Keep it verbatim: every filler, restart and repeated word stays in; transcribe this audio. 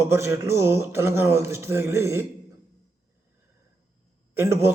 కొబ్బరి చెట్లు తెలంగాణ వాళ్ళ దిష్టి తగిలి ఎండిపోతున్నాయి.